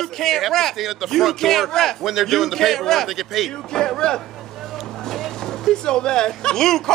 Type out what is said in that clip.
You can't ref. They have to stand at the front door when they're doing the paperwork, they get paid. You can't ref. He's so mad. Lou.